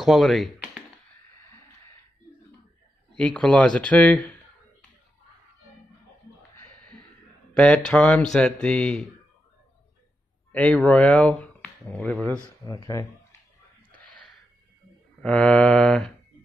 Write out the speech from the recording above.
Quality. Equalizer 2. Bad Times at the A Royale, or whatever it is. Okay.